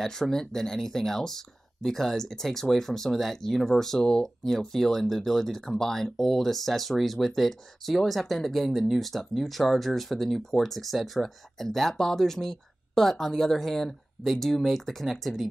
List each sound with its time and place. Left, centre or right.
0.0 s speech: centre